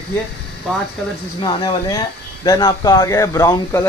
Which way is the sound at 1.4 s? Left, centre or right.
Centre.